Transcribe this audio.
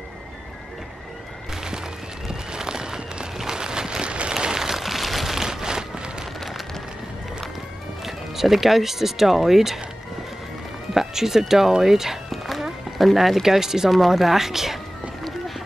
So the ghost has died, the batteries have died, and now the ghost is on my back.